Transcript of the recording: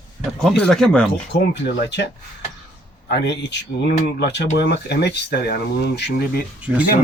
Komple lake mi boyanmış? Komple lake. Hani bunun lake boyamak emek ister yani. Bunun şimdi bir